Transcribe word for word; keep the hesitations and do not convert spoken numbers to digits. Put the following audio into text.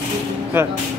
Huh.